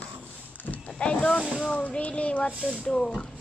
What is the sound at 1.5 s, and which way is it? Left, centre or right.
Speech, left.